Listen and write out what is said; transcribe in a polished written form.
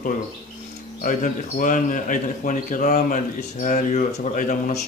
الطيور. أيضا إخواني الكرام، الإسهال يعتبر أيضا منشط.